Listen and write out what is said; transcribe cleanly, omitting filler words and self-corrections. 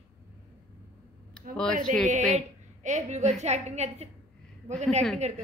हम कर देंगे फर्स्ट हेट पे। हेट। ए बिल्कुल अच्छी एक्टिंग नहीं आती, बहुत गंदी एक्टिंग करते हो।